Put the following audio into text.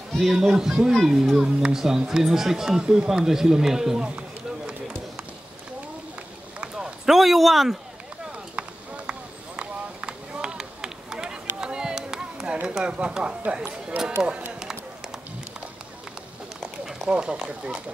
3:07 någonstans, 3:06,07 på andra kilometern. Bra Johan! Nej, nu tar jag bara kaffe. Det var på sockerbitar.